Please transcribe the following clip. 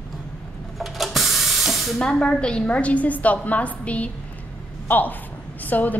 Remember, the emergency stop must be off so the